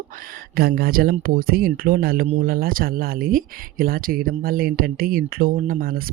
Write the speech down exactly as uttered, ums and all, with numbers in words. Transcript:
గంగాజలం పోసి ఇంట్లో నలుమూలలా చల్లాలి. ఇలా చేయడం వల్ల ఏంటంటే ఇంట్లో ఉన్న మనస్.